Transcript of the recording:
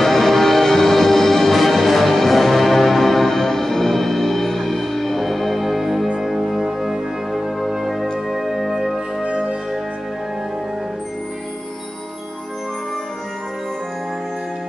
(no speech)